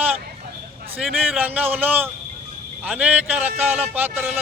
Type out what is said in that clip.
సినీ రంగంలో అనేక రకాల పాత్రల.